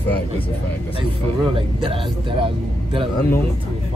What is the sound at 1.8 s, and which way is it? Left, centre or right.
Speech, centre.